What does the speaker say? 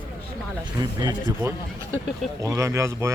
Şimdi büyük bir boy. Onu ben biraz boya.